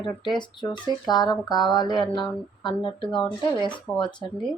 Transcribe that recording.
మీరు టేస్ట్ చూసి కారం కావాలి అన్నట్టుగా ఉంటే వేసుకోవచ్చండి.